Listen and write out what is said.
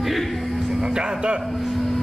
Suunnan kääntö!